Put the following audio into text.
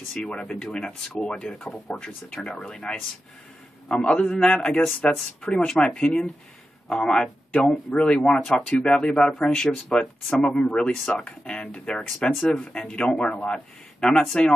To see what I've been doing at the school. I did a couple portraits that turned out really nice. Other than that, I guess that's pretty much my opinion. I don't really want to talk too badly about apprenticeships, but some of them really suck, and they're expensive, and you don't learn a lot. Now, I'm not saying